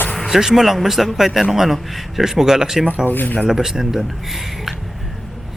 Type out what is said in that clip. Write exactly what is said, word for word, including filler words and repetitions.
Search mo lang, basta kahit anong ano, search mo Galaxy Macau, yun, lalabas na doon.